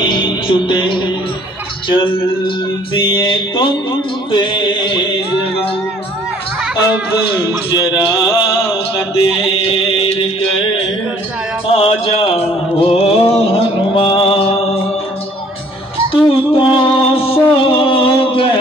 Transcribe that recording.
छूटे चल दिए तुम तेज, अब जरा न देर कर आजा ओ हनुमान। तू तो सो गया।